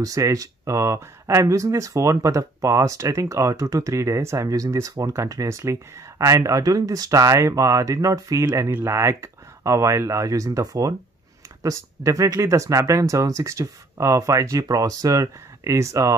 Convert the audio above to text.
Usage. I am using this phone for the past, I think, 2 to 3 days. I am using this phone continuously, and during this time, I did not feel any lag while using the phone. Definitely the Snapdragon 765G processor is